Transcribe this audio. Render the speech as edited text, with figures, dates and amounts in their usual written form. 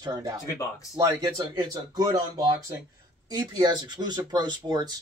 Turned out. It's a good box. Like, it's a good unboxing. EPS, Exclusive Pro Sports.